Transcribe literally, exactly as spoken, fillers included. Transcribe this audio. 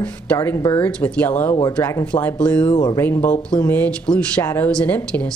Darting birds with yellow or dragonfly blue or rainbow plumage, blue shadows and emptiness.